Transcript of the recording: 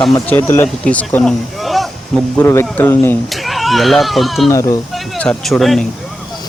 తమ చేతిలోకి తీసుకొని ముగ్గురు వ్యక్తుల్ని ఎలా కొడుతున్నారో ఒకసారి చూడండి.